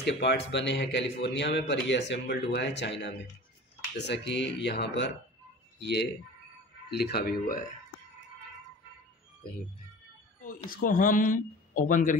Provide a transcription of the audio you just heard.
इसके पार्ट्स बने हैं कैलिफोर्निया में, पर ये असेंबल्ड हुआ है चाइना में, जैसा कि यहाँ पर ये लिखा भी हुआ है कहीं पे। तो इसको हम ओपन करके।